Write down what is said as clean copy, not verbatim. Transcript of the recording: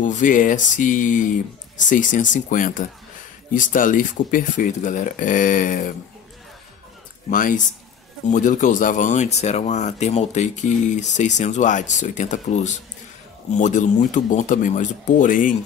VS 650. Instalei, ficou perfeito, galera. Mas o modelo que eu usava antes era uma Thermaltake 600 watts, 80 Plus. Um modelo muito bom também, mas o porém